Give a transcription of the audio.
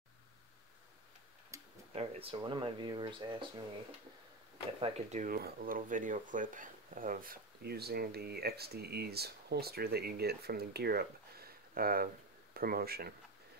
Alright, so one of my viewers asked me if I could do a little video clip of using the XDE's holster that you get from the Gear Up promotion.